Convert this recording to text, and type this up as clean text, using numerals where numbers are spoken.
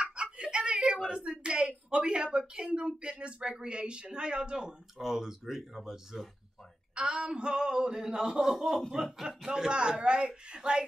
And they're here with us today on behalf of Kingdom Fitness Recreation. How y'all doing? All is great. How about yourself? I'm holding on. No lie, right? Like,